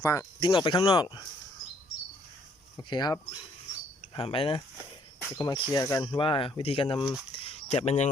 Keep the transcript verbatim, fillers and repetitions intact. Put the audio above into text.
ฟางทิ้งออกไปข้างนอก โอเคครับ ผ่านไปนะ เดี๋ยวก็มาเคลียร์กันว่าวิธีการทำแกบมันยัง